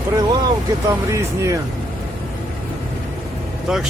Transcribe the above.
Прилавки там різні. Так.